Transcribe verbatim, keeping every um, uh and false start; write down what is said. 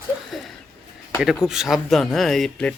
এটা খুব সাবধান, হ্যাঁ, এই প্লেট।